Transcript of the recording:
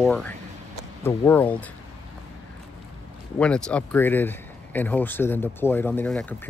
For the world when it's upgraded and hosted and deployed on the Internet Computer.